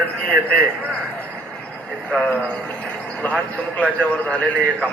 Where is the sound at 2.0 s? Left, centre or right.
Centre.